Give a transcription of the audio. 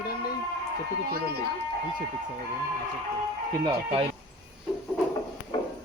చెట్టుకు చూడండి. ఈ చెట్టుకు సార్, ఆ చెట్టు. కింద కాయలు.